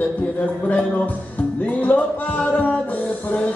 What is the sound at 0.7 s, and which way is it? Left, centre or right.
Speech, centre.